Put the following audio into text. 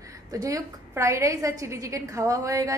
তো যাই হোক, ফ্রাইড রাইস আর চিলি চিকেন খাওয়া হয়ে গেছে।